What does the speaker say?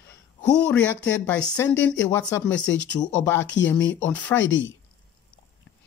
Who reacted by sending a WhatsApp message to Oba Akinyemi on Friday.